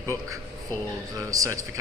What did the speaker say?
Book for the certification.